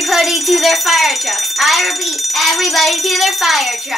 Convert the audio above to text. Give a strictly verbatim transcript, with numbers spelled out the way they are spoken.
Everybody to their fire trucks. I repeat, everybody to their fire trucks.